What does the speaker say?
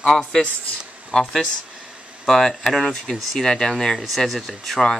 Office, but I don't know if you can see that down there. It says it's a trial.